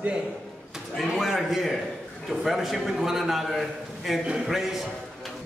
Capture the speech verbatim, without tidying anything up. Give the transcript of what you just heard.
Day. And we are here to fellowship with one another and to praise.